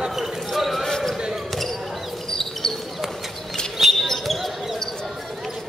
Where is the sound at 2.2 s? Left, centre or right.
Centre.